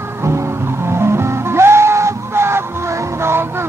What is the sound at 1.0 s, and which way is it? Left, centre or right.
Music, right.